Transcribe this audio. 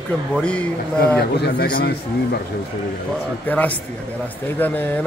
Μπορεί να 200 αλλά έκαναν στην παρουσία τους τεράστια, τεράστια. Ήταν ένα